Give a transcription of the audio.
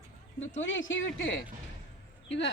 இந்த தொலியை சீவிட்டு இதை.